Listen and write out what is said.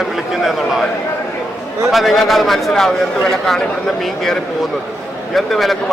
വിളിക്കുന്നത് എന്നുള്ളതാണ്. അപ്പൊ നിങ്ങൾക്കത് മനസ്സിലാവും എന്ത് വിലക്കാണ് ഇവിടുന്ന് മീൻ കയറി പോകുന്നത്, എന്ത് വിലക്ക്.